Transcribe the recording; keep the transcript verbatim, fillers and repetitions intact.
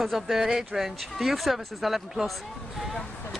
Because of their age range. The youth service is eleven plus.